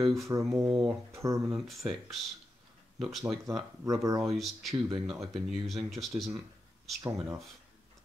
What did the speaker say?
Go for a more permanent fix. Looks like that rubberised tubing that I've been using just isn't strong enough.